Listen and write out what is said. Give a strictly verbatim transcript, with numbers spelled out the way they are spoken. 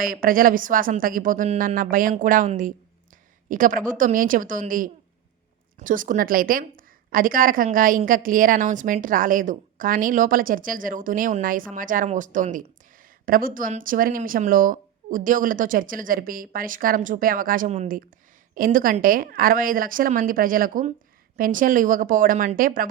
ప్రజల విశ్వాసం తగ్గిపోతుందన్న భయం కూడా ఉంది. ఇక ప్రభుత్వం ఏం చెబుతోంది చూసుకున్నట్లయితే, అధికారికంగా ఇంకా క్లియర్ అనౌన్స్మెంట్ రాలేదు. కానీ లోపల చర్చలు జరుగుతూనే ఉన్నాయి సమాచారం వస్తోంది. ప్రభుత్వం చివరి నిమిషంలో ఉద్యోగులతో చర్చలు జరిపి పరిష్కారం చూపే అవకాశం ఉంది. ఎందుకంటే అరవై ఐదు లక్షల మంది ప్రజలకు పెన్షన్లు ఇవ్వకపోవడం అంటే.